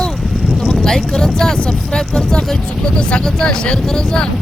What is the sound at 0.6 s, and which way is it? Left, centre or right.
Speech, centre.